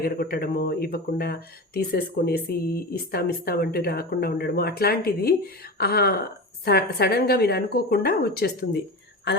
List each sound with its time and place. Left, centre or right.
0.0 s speech: left